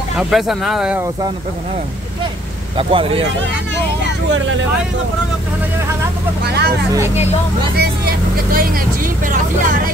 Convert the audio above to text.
No pesa nada, esa osada, no pesa nada. La cuadrilla. Palabras, no sé si es porque estoy en el gym, pero así agarré.